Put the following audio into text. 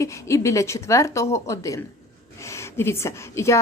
І біля четвертого один. Дивіться, я